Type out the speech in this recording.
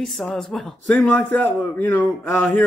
We saw as well. Seemed like that, you know, out here.